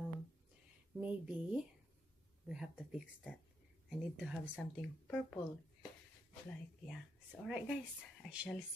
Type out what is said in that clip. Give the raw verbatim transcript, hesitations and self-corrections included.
Maybe we have to fix that. I need to have something purple. Like, yeah. So, alright guys, I shall see.